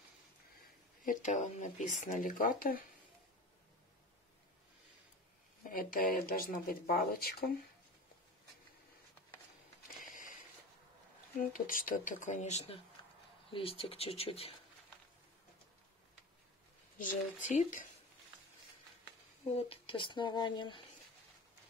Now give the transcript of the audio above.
Это написано легато. Это должна быть балочка. Ну, тут что-то, конечно, листик чуть-чуть желтит. Вот это основание.